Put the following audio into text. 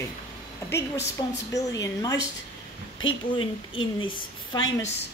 A big responsibility, and most people in this famous